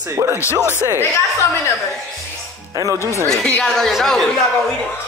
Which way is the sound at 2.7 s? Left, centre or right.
Right.